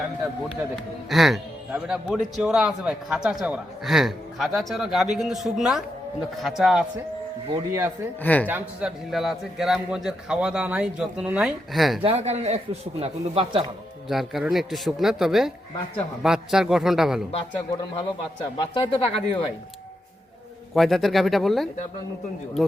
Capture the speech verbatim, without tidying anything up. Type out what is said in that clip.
গাভিটার বডিটা দেখেন। হ্যাঁ। গাভিটা বডি চওড়া আছে ভাই, খাঁচা চওড়া। হ্যাঁ। খাঁচা চওড়া গাভি কিন্তু শুকনা, কিন্তু খাঁচা আছে, বডি আছে, হ্যাঁ। চামচা ঢিলঢালা আছে। গ্রামগঞ্জের খাওয়া দাওয়া নাই, যত্ন নাই, হ্যাঁ। যার কারণে একটু শুকনা, কিন্তু বাচ্চা ভালো। যার কারণে একটু শুকনা, তবে বাচ্চা ভালো, বাচ্চার গঠনটা ভালো। বাচ্চা গঠন ভালো, বাচ্চা বাচ্চাই তো টাকা দিবে ভাই। কয় দাঁতের গাভীটা বললেন? এটা আপনার নতুন জীবন।